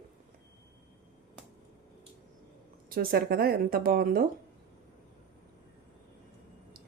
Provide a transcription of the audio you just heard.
చూసారు కదా ఎంత బాగుందో.